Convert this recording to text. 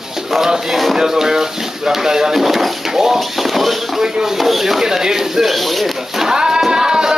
素晴らしい動きだと思います。ブラックタイガー猫。お、これすごいけど、一つ避けた竜立。あー。